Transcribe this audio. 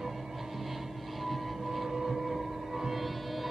(no speech)